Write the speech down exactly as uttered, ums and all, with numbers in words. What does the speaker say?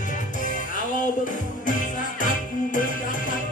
Kalau belum bisa aku mendapat.